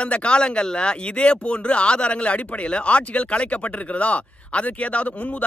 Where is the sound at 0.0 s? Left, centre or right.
Left.